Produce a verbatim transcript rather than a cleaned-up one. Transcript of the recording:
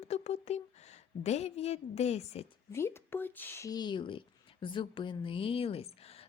Тупотим, дев'ять, десять. Відпочили, зупинились.